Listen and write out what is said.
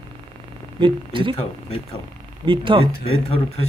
Metric? 메터, 메터. 미터. 메터로.